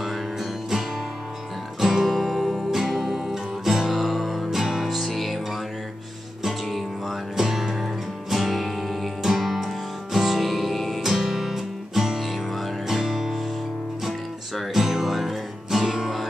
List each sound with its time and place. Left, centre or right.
0.0 s music: centre
2.0 s music: centre
2.7 s music: centre
4.0 s music: centre
6.7 s music: centre
14.7 s music: centre
15.8 s music: right